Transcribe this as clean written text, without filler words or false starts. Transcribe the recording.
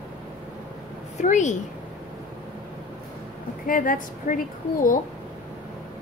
3. Okay, that's pretty cool.